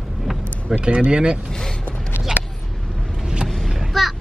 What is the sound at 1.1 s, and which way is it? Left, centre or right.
Speech, right.